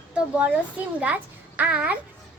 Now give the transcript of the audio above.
তো বড় সিম গাছ। আর